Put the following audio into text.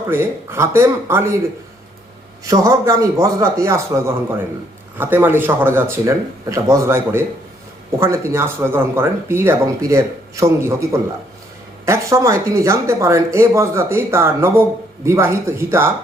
চক্রে হাতেম আলীর শহরগামী বজরাতে আশ্রয় গ্রহণ করেন। হাতেম আলী শহরে যাচ্ছিলেন একটা বজরায় করে, ওখানে তিনি আশ্রয় গ্রহণ করেন পীর এবং পীরের সঙ্গী হকিকুল্লাহ। এক সময় তিনি জানতে পারেন এ বজরাতেই তার নববিবাহিত হিতা